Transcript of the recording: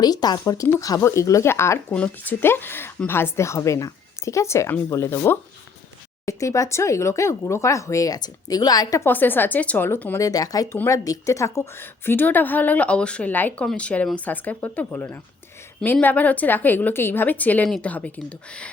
তারপর কিন্তু খাবো, এগুলোকে আর কোনো কিছুতে ভাজতে হবে না, ঠিক আছে? আমি বলে দেবো। দেখতেই পাচ্ছ এগুলোকে গুঁড়ো করা হয়ে গেছে। এগুলো আরেকটা প্রসেস আছে, চলো তোমাদের দেখাই, তোমরা দেখতে থাকো। ভিডিওটা ভালো লাগলে অবশ্যই like, comment, share এবং সাবস্ক্রাইব করতে ভুলো না। মেন ব্যাপার হচ্ছে দেখো এগুলোকে এইভাবে চেলে নিতে হবে কিন্তু।